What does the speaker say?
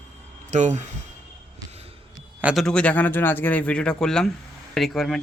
তো এতটুকুই দেখানোর জন্য আজকের এই ভিডিওটা করলাম। রিকোয়ারমেন্ট।